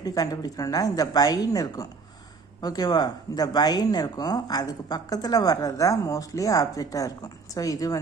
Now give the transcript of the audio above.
எப்படி கண்டுபிடிக்கணும்னா, இந்த பைன்னு இருக்கும், ஓகேவா? இந்த பைன்னு இருக்கும், அதுக்கு பக்கத்தில் வர்றது தான் மோஸ்ட்லி ஆப்ஜெக்டாக இருக்கும். ஸோ இது.